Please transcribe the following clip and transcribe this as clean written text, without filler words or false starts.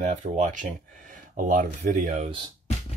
After watching a lot of videos.